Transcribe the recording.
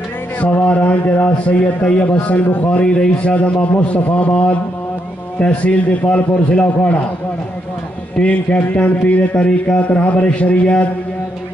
सवारान जनाब सैयद तैयब हसन बुखारी, रईस आज़म मुस्तफ़ाबाद, तहसील दीपालपुर, ज़िला उकाड़ा। Team captain पीर तरीक़त रहबर शरीयत।